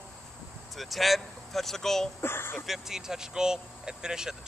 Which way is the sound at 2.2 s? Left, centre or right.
Left.